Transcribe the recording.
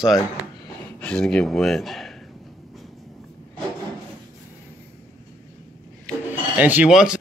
She's gonna get wet. And she wants.